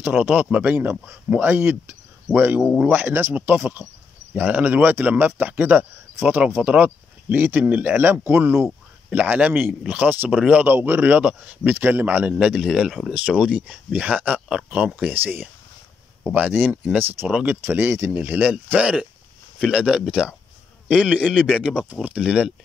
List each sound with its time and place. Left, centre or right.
0.0 s speech: right
9.1 s speech: right
10.3 s a man's voice: centre
10.6 s speech: right
12.4 s a man's voice: centre
15.0 s speech: right
19.6 s a man's voice: centre